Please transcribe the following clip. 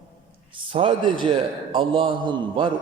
Sadece Allah'ın var.